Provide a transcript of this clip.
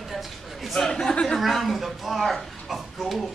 That's true. It's like walking around with a bar of gold.